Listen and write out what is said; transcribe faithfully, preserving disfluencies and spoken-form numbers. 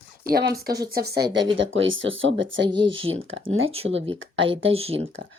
Я вам скажу, це все йде від якоїсь особи, це є жінка, не чоловік, а йде жінка.